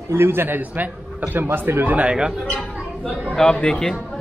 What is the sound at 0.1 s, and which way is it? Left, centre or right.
A man's voice, right.